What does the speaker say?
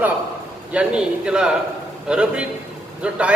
यांनी त्याला रबरी जो टायर.